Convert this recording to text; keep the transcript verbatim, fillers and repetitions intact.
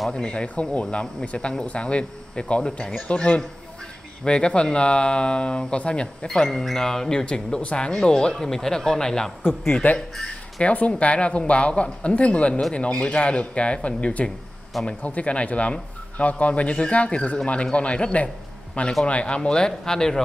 Thì mình thấy không ổn lắm, mình sẽ tăng độ sáng lên để có được trải nghiệm tốt hơn. Về cái phần uh, còn sao nhỉ? Cái phần uh, điều chỉnh độ sáng đồ ấy thì mình thấy là con này làm cực kỳ tệ. Kéo xuống một cái ra thông báo, các bạn ấn thêm một lần nữa thì nó mới ra được cái phần điều chỉnh, và mình không thích cái này cho lắm. Rồi còn về những thứ khác thì thực sự màn hình con này rất đẹp. Màn hình con này AMOLED hát đê rờ.